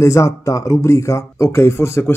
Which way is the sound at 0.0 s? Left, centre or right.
Left.